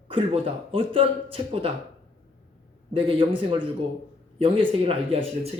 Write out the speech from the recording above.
글보다, 어떤 책보다 내게 영생을 주고 영의 세계를 알게 하시는 책이.